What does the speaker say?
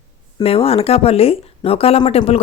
మేము అనకాపల్లి నూకాలమ్మ టెంపుల్.